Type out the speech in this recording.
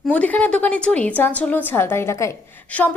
মুদিখানার দোকানে চুরি, চাঞ্চল্য ঝালদা এলাকায়।